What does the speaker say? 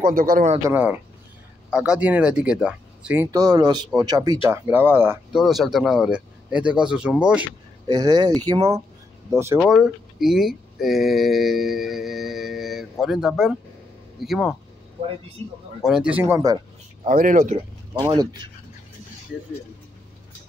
Cuánto carga un alternador. Acá tiene la etiqueta, ¿sí? Todos los, o chapita grabada, todos los alternadores. En este caso es un Bosch, es de, dijimos, 12 volt y 40 amperes, dijimos. 45. 45 amperes. A ver el otro, vamos al otro.